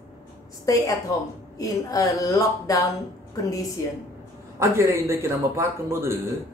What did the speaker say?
Stay at home in a lockdown condition. ஆகிய இன்றைக்கு நம்ம பார்க்கும்போது.